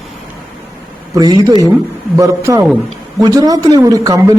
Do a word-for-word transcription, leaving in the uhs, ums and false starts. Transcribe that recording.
പ്രീതയും ഭർത്താവും ഗുജറാത്തിലെ ഒരു കമ്പനി.